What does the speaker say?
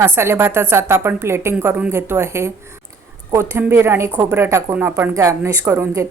मसाले भाताचं आता आपण प्लेटिंग करून घेतो आहे. कोथिंबीर आणि खोबरं टाकून आपण गार्निश करून घेतो.